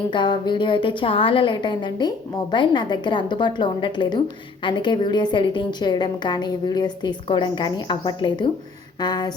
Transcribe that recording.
ఇంకా వీడియో అయితే చాలా లేట్ అయిందండి. మొబైల్ నా దగ్గర అందుబాటులో ఉండట్లేదు, అందుకే వీడియోస్ ఎడిటింగ్ చేయడం కానీ వీడియోస్ తీసుకోవడం కానీ అవ్వట్లేదు.